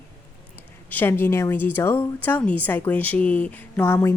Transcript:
ရှမ်းပြည်နယ်ဝန်ကြီးချုပ်ကျောက်နီစိုက်ကွင်းရှိနွားမွေး